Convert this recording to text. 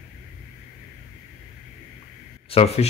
So fish.